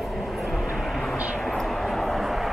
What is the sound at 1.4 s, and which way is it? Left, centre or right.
Vehicle, centre.